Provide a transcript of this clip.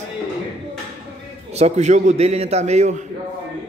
Só que o jogo dele ainda tá meio...